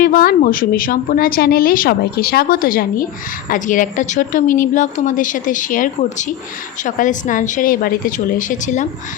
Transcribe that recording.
Everyone, মৌসুমি সম্পূর্ণা চ্যানেলে সবাইকে স্বাগত জানিয়ে আজকের একটা ছোট্ট মিনি ব্লগ তোমাদের সাথে শেয়ার করছি। সকালে স্নান সেরে এ বাড়িতে চলে এসেছিলাম।